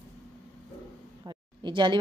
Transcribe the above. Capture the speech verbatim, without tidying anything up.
ये जाली।